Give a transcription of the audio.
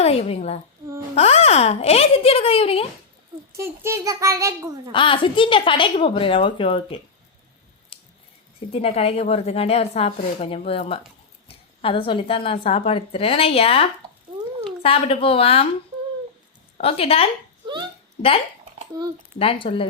கதைக்க போறீங்களா? ஆ, ஏன் சித்தியோட கதைக்க போறீங்க? ஆ, சித்திண்ட கடைக்கு போக போறீங்களா? Okay okay. சித்திண்ட கடைக்கு போகிறதுக்காண்டி அவர் சாப்பிட்றது கொஞ்சம் வேகமாக. அதை சொல்லித்தான் நான் சாப்பாடு தரேன். ஐயா, சாப்பிட்டு போவாம். Okay, done done done சொல்ல.